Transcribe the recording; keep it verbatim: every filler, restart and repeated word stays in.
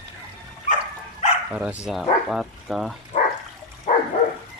Para sa upat ka.